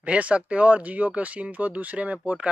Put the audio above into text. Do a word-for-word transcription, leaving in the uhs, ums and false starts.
भेज सकते हो और जियो के सिम को दूसरे में पोर्ट।